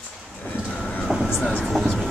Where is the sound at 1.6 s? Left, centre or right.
Centre.